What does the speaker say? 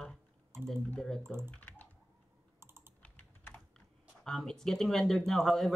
and then the director. It's getting rendered now. However,